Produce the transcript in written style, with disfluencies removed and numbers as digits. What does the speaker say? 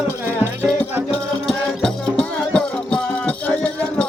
Jangamma జోరమ్మ.